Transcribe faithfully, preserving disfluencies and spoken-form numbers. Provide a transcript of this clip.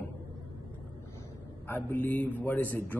I believe, what is it, June?